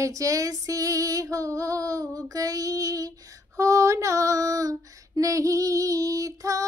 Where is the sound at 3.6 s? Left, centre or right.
Right.